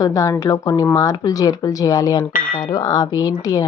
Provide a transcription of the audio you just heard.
దాంట్లో కొన్ని మార్పులు చేర్పులు చేయాలి అనుకుంటున్నారు. అవి ఏంటి?